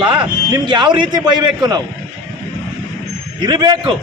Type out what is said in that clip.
ನಿಮ್ಗೆ ಯಾವ ರೀತಿ ಬೈಬೇಕು ನಾವು? ಇರಬೇಕು.